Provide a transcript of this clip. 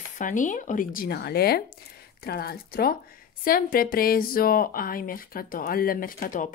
Tiffany, originale, tra l'altro, sempre preso al Mercatopoli.